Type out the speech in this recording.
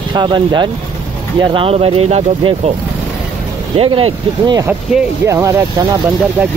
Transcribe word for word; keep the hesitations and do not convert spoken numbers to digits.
रक्षाबंधन या राण बरेला को देखो, देख रहे कितने हद के ये हमारा चना बंदर का।